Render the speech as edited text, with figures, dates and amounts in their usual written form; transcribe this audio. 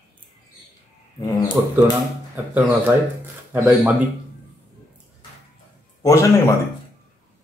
කොත්තුව නම් ඇත්තටම රසයි. හැබැයි මදි. පෝෂන් එක මදි.